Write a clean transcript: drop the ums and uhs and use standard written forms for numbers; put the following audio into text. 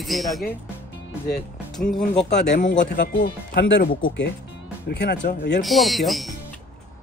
디테일하게 이제 둥근 것과 네모인 것 해갖고 반대로 못 꽂게 이렇게 해놨죠. 얘를 꼽아볼게요.